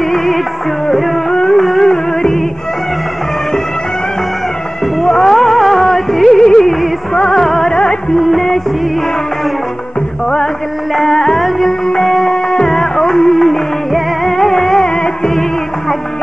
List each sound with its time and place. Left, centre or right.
0.0 s music: centre
0.8 s a sound: centre
1.3 s a sound: centre
1.6 s a sound: centre
1.9 s music: centre
5.0 s music: centre
7.2 s music: centre
8.2 s music: centre
11.0 s music: centre